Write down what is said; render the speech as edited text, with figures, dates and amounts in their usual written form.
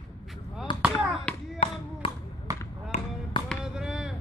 Παναγία μου! Μπράβο ρε πρόεδρε!